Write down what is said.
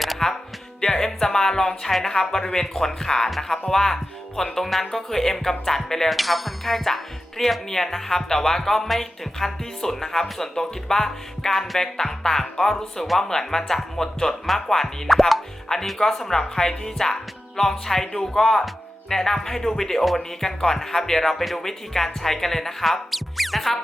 นะครับ เดี๋ยวเอ็มจะมาลองใช้นะครับบริเวณขนขานะครับ เพราะว่าขนตรงนั้นก็คือเอ็มกำจัดไปแล้วนะครับ ค่อนข้างจะเรียบเนียนนะครับ แต่ว่าก็ไม่ถึงขั้นที่สุดนะครับ ส่วนตัวคิดว่าการแว็กต่างๆ ก็รู้สึกว่าเหมือนมันจะหมดจดมากกว่านี้นะครับ อันนี้ก็สำหรับใครที่จะลองใช้ดูก็แนะนำให้ดูวิดีโอนี้กันก่อนนะครับ เดี๋ยวเราไปดูวิธีการใช้กันเลยนะครับ